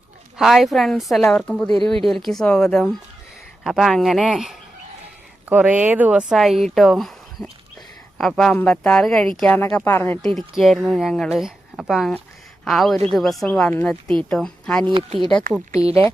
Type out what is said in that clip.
Hi friends, എല്ലാവർക്കും പുതിയൊരു വീഡിയോയിലേക്ക് സ്വാഗതം. അപ്പം അങ്ങനെ കുറേ ദിവസമായിട്ടോ. അപ്പോൾ 56 കഴിക്കാന്നൊക്കെ പറഞ്ഞിട്ടിരിക്കുകയായിരുന്നു ഞങ്ങൾ. അപ്പം ആ ഒരു ദിവസം വന്നെത്തിട്ടോ. അനിയത്തിയുടെ കുട്ടിയുടെ.